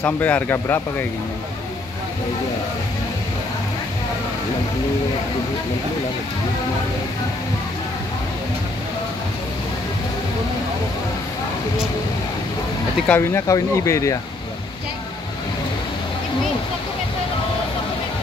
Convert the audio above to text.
Sampai harga berapa kayak gini? 60, 60 lah. Berarti kawinnya kawin IB dia.